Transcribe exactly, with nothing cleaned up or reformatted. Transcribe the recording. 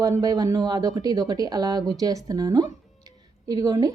One by one అదొకటి ఇదొకటి అలా గుచ్చేస్తున్నాను. ఇదిగోండి.